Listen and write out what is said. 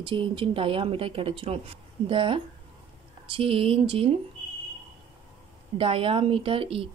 Change in diameter கிடச்சிரும். The change in diameter.